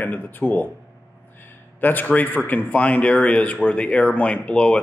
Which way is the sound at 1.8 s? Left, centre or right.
Left.